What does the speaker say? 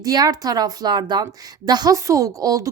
Diğer taraflardan daha soğuk.